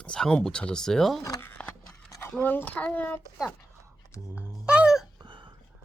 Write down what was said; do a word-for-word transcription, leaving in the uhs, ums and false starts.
상어 못 찾았어요? 못 찾았어. 음.